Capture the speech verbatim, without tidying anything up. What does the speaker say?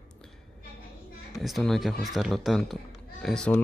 Esto no hay que ajustarlo tanto, es solo.